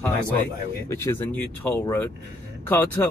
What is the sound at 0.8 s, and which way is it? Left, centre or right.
Speech, centre.